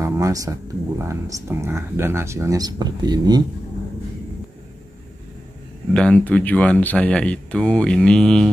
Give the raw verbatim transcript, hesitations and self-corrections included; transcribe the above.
Selama satu bulan setengah dan hasilnya seperti ini. Dan tujuan saya itu ini.